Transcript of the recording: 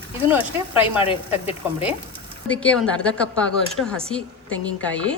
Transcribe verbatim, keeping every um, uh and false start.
ಇದನ್ನು ಅಷ್ಟೇ ಫ್ರೈ ಮಾಡಿ ತೆಗೆದಿಟ್ಕೊಂಬಿಡಿ. ಅದಕ್ಕೆ ಒಂದು ಅರ್ಧ ಕಪ್ ಆಗುವಷ್ಟು ಹಸಿ ತೆಂಗಿನಕಾಯಿ.